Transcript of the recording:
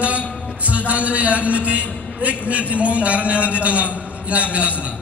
श्रद्धाञ्जली यायेगु निंतिं 1 मिनेट मौन धारण यानादीत नं इनाप यानाच्वना।